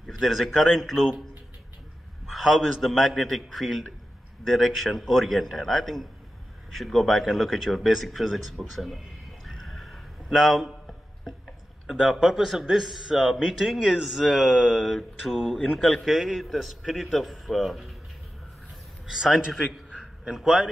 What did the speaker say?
If there is a current loop, how is the magnetic field direction oriented? I think you should go back and look at your basic physics books. Now, the purpose of this meeting is to inculcate a spirit of scientific inquiry.